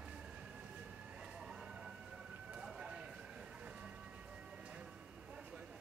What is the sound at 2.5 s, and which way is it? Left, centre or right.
Siren, centre.